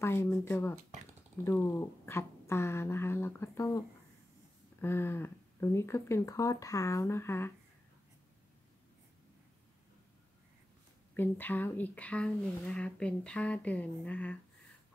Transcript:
ไปมันจะแบบ ดูขัดตานะคะแล้วก็ต้อง ตรงนี้ก็เป็นข้อเท้านะคะ เป็นเท้าอีกข้างหนึ่งนะคะเป็นท่าเดินนะคะ